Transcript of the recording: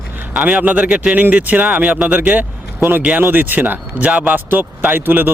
আমি আপনাদেরকে ট্রেনিং দিচ্ছি না, আমি আপনাদেরকে কোনো জ্ঞানও দিচ্ছি না, যা বাস্তব তাই তুলে।